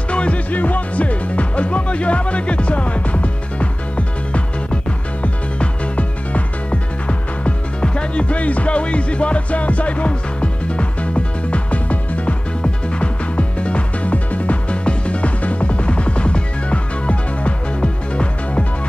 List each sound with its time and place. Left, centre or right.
0.1 s music: left